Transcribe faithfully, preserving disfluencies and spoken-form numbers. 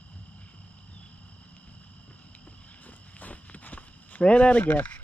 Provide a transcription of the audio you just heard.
Ran out of gas.